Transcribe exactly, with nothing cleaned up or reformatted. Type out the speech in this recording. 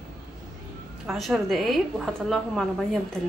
عشر دقايق وهطلعهم على مية متلجه.